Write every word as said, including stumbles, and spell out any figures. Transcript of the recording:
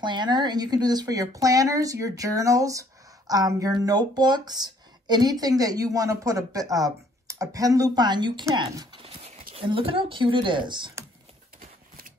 Planner, and you can do this for your planners, your journals, um, your notebooks, anything that you want to put a, uh, a pen loop on, you can. And look at how cute it is.